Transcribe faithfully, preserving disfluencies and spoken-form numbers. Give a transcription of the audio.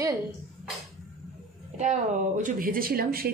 এটা ওই যে ভেজেছিলাম সেই।